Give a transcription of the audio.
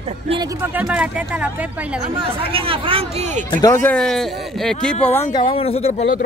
En el equipo que va la teta, la Pepa y la Benita. ¡Saquen a Frankie! Entonces, equipo banca, vamos nosotros por el otro.